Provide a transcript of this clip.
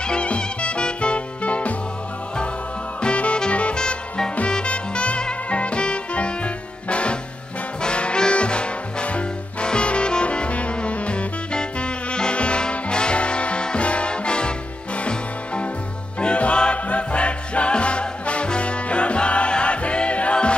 You are perfection. You're my ideal.